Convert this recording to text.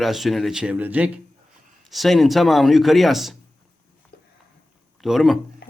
Rasyonele çevirecek. Sayının tamamını yukarı yaz. Doğru mu?